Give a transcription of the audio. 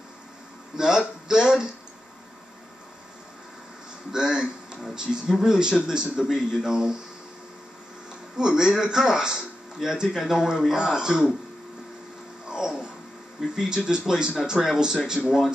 Not dead? Dang. Oh, jeez, you really should listen to me, you know. We made it across. Yeah, I think I know where we are, too. Oh. We featured this place in our travel section once.